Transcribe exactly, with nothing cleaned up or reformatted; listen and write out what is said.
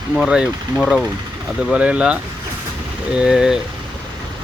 മുറയും മുറവും അതുപോലെയുള്ള.